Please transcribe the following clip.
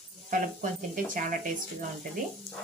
కలుపుకొని తింటే చాలా టేస్ట్గా ఉంటుంది.